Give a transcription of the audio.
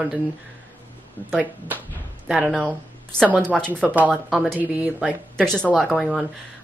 And like, I don't know, someone's watching football on the TV. Like, there's just a lot going on.